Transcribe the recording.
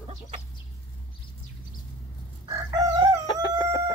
(no speech)